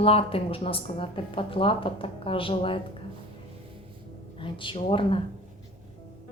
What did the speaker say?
Лати, можна сказати, патлата така жилетка. Чорна.